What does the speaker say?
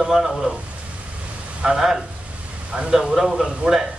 உறவு. ஆனால் அந்த உறவுகள் கூட.